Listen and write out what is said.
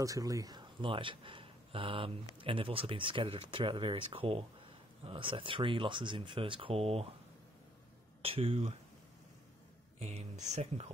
Relatively light, and they've also been scattered throughout the various corps. So 3 losses in first corps, 2 in second corps.